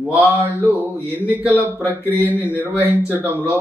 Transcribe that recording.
వాళ్ళు ఎన్నికల ప్రక్రియని నిర్వహించటంలో.